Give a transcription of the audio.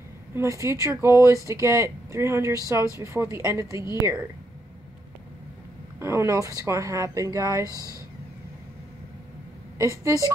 And my future goal is to get 300 subs before the end of the year. I don't know if it's going to happen, guys. If this